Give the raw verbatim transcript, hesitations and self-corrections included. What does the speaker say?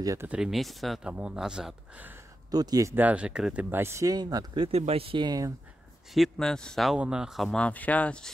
Где-то три месяца тому назад. Тут есть даже крытый бассейн, открытый бассейн, фитнес, сауна, хамам. Сейчас.